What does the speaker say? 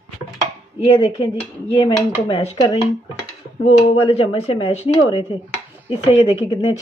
ये देखें जी, ये मैं इनको मैश कर रही हूँ। वो वाले चम्मच से मैश नहीं हो रहे थे, इससे ये देखें कितने।